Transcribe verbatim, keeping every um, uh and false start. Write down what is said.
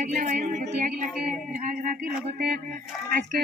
गोटिया गिलाके जोहार जनाती, लगते আজকে।